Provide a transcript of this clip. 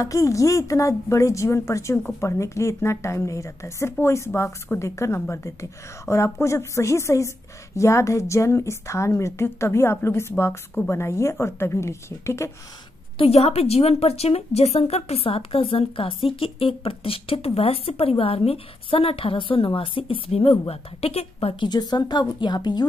बाकी ये इतना बड़े जीवन परिचय उनको पढ़ने के लिए इतना टाइम नहीं रहता है, सिर्फ वो इस बॉक्स को देखकर नंबर देते हैं। और आपको जब सही सही याद है जन्म, स्थान, मृत्यु, तभी आप लोग इस बॉक्स को बनाइए और तभी लिखिए, ठीक है। तो यहाँ पे जीवन परिचय में जयशंकर प्रसाद का जन्म काशी के एक प्रतिष्ठित वैश्य परिवार में सन 1889 ईस्वी में हुआ था, ठीक है। बाकी जो सन था वो यहाँ पे।